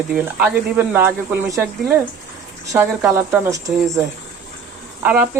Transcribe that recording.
দিবেন, আগে দিবেন না। আগে কলমি শাক দিলে শাকের কালারটা নষ্ট হয়ে যায়। আর আপনি